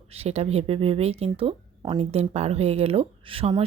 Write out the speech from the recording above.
সেটা ভেবে ভেবেই কিন্তু অনেক দিন পার হয়ে গেল। সময়।